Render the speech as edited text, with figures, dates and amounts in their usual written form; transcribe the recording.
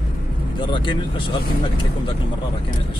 إذا راه كاين الأشغال كما قلت لكم ذاك المرة، راه كاين.